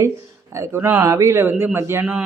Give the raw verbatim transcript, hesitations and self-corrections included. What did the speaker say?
அதுக்கப்புறம் அவியலை வந்து மத்தியானம்.